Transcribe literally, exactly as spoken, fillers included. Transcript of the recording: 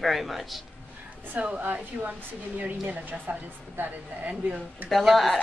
Very much. So uh, if you want to give me your email address, I'll just put that in there and we'll Bella at.